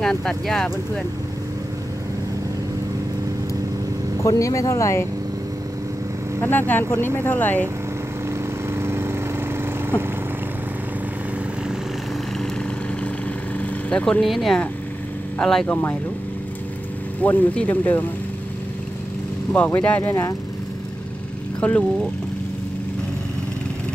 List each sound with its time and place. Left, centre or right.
0.0 s speech: centre
4.2 s speech: left
6.7 s speech: left
8.6 s lawn mower: right
13.6 s vehicle: centre
14.2 s speech: centre
17.2 s speech: left
19.5 s speech: centre
20.0 s speech: left
21.5 s speech: centre